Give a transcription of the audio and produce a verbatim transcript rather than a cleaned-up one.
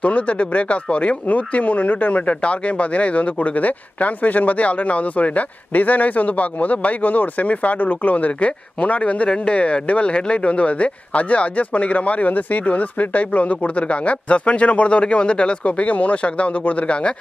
தொண்ணூத்தெட்டு break hours பவரையும் நூற்றி மூணு நியூட்டன் மீட்டர் டார்க்கையும் பார்த்தீங்கன்னா இது வந்து கொடுக்குது. டிரான்ஸ்மிஷன் பற்றி ஆல்ரெடி நான் வந்து சொல்லிட்டேன். டிசைன் வைஸ் வந்து பார்க்கும்போது பைக் வந்து ஒரு செமி ஃபேட் லுக்கில் வந்துருக்கு. முன்னாடி வந்து ரெண்டு டிவல் ஹெட்லைட் வந்து வருது. அட்ஜ அட்ஜஸ்ட் பண்ணிக்கிற மாதிரி வந்து சீட்டு வந்து ஸ்பிளிட் டைப்பில் வந்து கொடுத்துருக்காங்க. சஸ்பென்ஷனை பொறுத்த வரைக்கும் வந்து டெலஸ்கோபிக்கு மோனோஷாக் தான் வந்து கொடுத்துருக்காங்க.